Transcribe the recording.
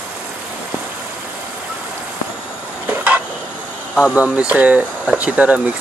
अब हम इसे अच्छी तरह मिक्स।